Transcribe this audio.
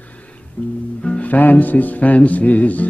Fancies, fancies.